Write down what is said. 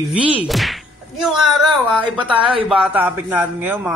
At ngayong araw, iba tayo, iba topic natin ngayon mga